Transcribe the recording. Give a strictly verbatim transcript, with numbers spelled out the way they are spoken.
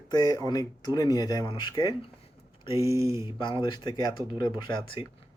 অনেক দূরে নিয়ে যায় মানুষকে। এই বাংলাদেশ থেকে এত দূরে বসে আছি।